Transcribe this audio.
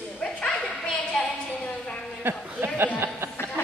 We're trying to branch out into new environmental areas.